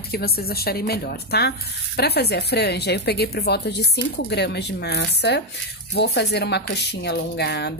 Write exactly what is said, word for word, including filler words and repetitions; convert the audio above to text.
Que vocês acharem melhor, tá? Pra fazer a franja, eu peguei por volta de cinco gramas de massa, vou fazer uma coxinha alongada.